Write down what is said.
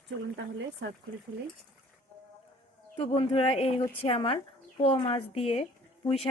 চলুন তাহলে সার্ভ করে ফেলি। তো বন্ধুরা, এই হচ্ছে আমার পোয়া মাছ দিয়ে পুঁই।